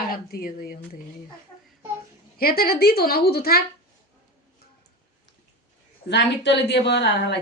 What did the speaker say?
আঘাত দিয়ে যাই অন থেকে। হেতে দিত না, হুদু থাক। জামির তলে দিয়ে বর আর হালাই।